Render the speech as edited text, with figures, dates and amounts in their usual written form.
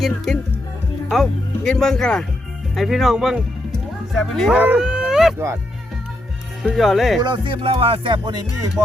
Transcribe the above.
กินกิน เอากินเบิ่งกันนะให้พี่น้องเบิ่ง แซ่บอีหลีครับ ยอด สุดยอดเลย กูเราซิมแล้วว่าแซ่บกว่านี้มีอีกบ่